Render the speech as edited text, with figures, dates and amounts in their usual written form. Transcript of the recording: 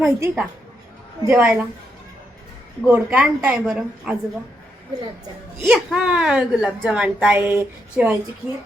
माहिती का जेवायला गोड काय आणताय बरं आजोबा? गुलाबजाम. हा, गुलाबजाम आणताय, शेवायची खीर.